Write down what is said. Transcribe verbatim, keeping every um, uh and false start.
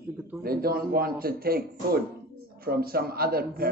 They don't want to take food from some other person.